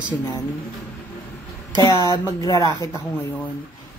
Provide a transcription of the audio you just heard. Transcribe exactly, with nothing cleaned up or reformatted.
Pangasinan. Kaya magraraket ako ngayon.